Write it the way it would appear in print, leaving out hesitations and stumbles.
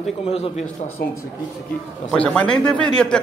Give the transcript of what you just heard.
Não tem como resolver a situação disso aqui, disso aqui. Pois é, mas nem deveria ter.